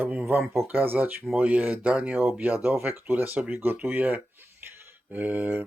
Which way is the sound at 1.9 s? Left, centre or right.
Centre.